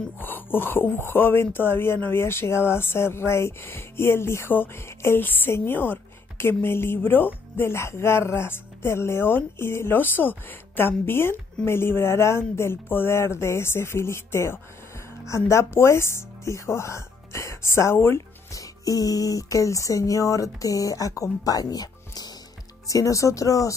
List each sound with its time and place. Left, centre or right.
0.2 s speech: left